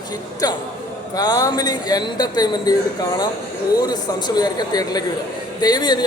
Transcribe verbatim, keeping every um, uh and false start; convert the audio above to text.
ഹിറ്റാണ്. Family എന്റർടൈൻമെൻറ്റ് ചെയ്ത് കാണാം. ഒരു സംശയം വിചാരിക്കാൻ തിയേറ്ററിലേക്ക് വരിക. ദയവ് ചെയ്ത്.